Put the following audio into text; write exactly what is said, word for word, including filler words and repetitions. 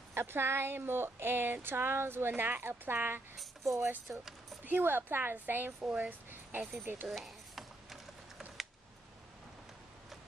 Applying more, and Charles will not apply force to, he will apply the same force as he did the last.